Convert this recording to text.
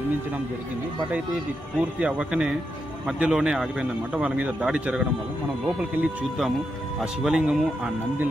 నిర్మించడం జరిగింది. బట్ అయితే ఇది పూర్తి అవ్వకనే మధ్యలోనే ఆగిపోయిందనమాట. వాళ్ళ మీద దాడి జరగడం వల్ల. మనం లోపలికి వెళ్ళి చూద్దాము ఆ శివలింగము, ఆ నంది.